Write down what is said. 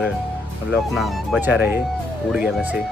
मतलब अपना बचा रहे, उड़ गया वैसे।